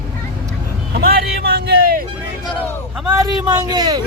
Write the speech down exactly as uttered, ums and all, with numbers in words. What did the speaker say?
हमारी मांगे, हमारी मांगे.